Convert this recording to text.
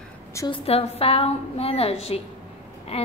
Choose the File Manager.